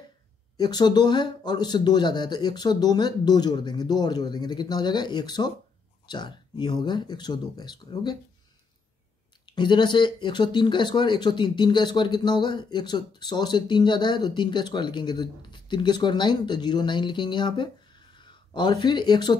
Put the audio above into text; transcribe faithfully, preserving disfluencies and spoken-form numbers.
एक सौ दो है और उससे दो ज़्यादा है, तो एक सौ दो में दो जोड़ देंगे, दो और जोड़ देंगे तो कितना हो जाएगा एक सौ चार। ये हो गया एक सौ दो का स्क्वायर। ओके, इस तरह से एक सौ तीन का स्क्वायर, एक सौ तीन, तीन का स्क्वायर कितना होगा, एक सौ सौ से तीन ज़्यादा है तो तीन का स्क्वायर लिखेंगे तो तीन के स्क्वायर नाइन, तो जीरो नाइन लिखेंगे यहाँ पे। और फिर एक सौ।